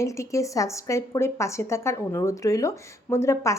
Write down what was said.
চ্যানেলটিকে সাবস্ক্রাইব করে পাশে থাকার অনুরোধ রইল। বন্ধুরা।